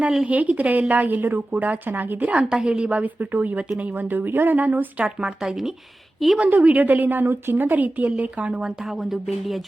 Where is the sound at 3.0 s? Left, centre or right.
Right.